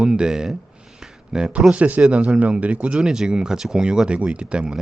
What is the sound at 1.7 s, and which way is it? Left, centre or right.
Speech, right.